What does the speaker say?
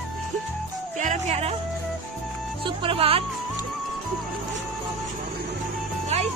प्यारा प्यारा सुप्रभात। गाइस।